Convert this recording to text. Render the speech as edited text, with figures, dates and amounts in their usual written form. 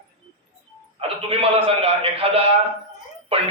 आता तुम्ही मला सांगा, एखादा.